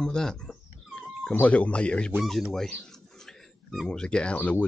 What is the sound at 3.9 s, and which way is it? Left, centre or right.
Speech, centre.